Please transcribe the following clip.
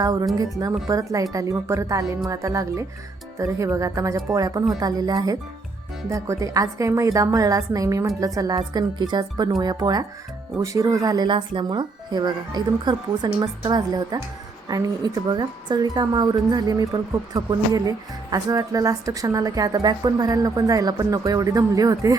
आवरून घेतलं, मग परत लाईट आली, मग परत आले, मग आता लागले. तर हे बघा, आता माझ्या पोळ्या पण होत आलेल्या आहेत, दाखवते. आज काही मैदा मळलाच नाही. मी म्हटलं चला आज कणकीच्याच बनवूया पोळ्या, उशीर झालेला असल्यामुळं. हे बघा, एकदम खरपूस आणि मस्त भाजल्या होत्या. आणि इथं बघा, सगळी कामं आवरून झाली. मी पण खूप थकून गेले. असं वाटलं लास्ट क्षणाला की आता बॅग पण भरायला नको, जायला पण नको, एवढी दमली होते.